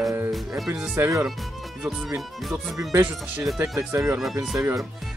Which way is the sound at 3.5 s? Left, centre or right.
Right.